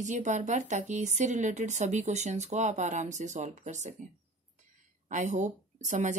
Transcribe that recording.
बार बार, ताकि इससे रिलेटेड सभी क्वेश्चंस को आप आराम से सॉल्व कर सकें। I hope समझ।